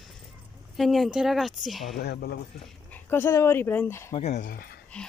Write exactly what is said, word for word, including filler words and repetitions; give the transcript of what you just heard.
E niente ragazzi. Guarda che bella questa. Cosa devo riprendere? Ma che ne so.